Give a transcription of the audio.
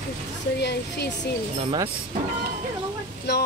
Sería difícil. ¿Una más? No.